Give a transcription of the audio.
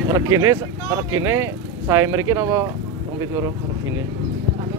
Regine sae mriki napa teng Pituruh regine?